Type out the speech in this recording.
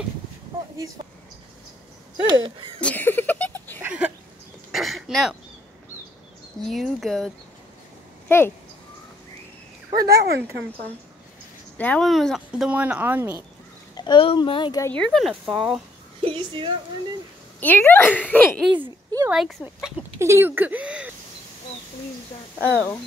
Oh, he's No. You go. Hey. Where'd that one come from? That one was the one on me. Oh my god, you're going to fall. You see that one, dude? You're going to. He likes me. You go. Oh, leaves aren't Oh.